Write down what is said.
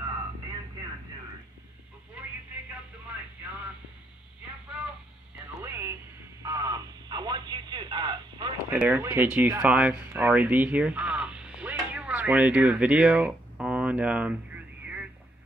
Antenna tuners. Before you pick up the mic, John, Jeffro and Lee, I want you to first. Hey there, KG5REB here. Just wanted to do a video on